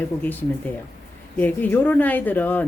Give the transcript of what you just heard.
알고 계시면 돼요. 예, 요런 아이들은.